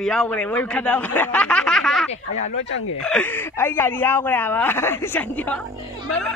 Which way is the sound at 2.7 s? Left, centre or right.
Left.